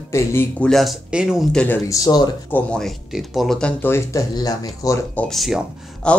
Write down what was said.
películas en un televisor como este. Por lo tanto, esta es la mejor opción.